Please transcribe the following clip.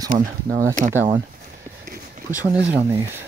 This one. No, that's not that one. Which one is it on these?